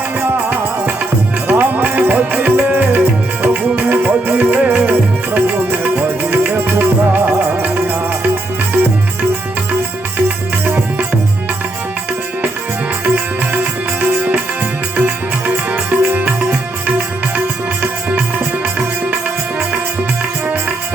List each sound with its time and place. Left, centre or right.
0.2 s music: right
14.9 s music: right